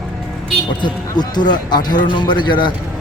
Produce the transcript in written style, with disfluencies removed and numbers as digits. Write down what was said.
অর্থাৎ উত্তরা 18 নম্বরে যারা